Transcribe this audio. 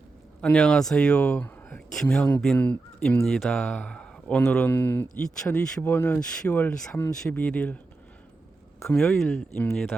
안녕하세요. 김형빈입니다. 오늘은 2025년 10월 31일 금요일입니다.